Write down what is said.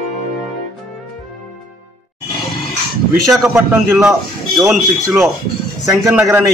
విశాఖపట్నం జిల్లా జోన్ 6లో శంకర్ నగర్ అనే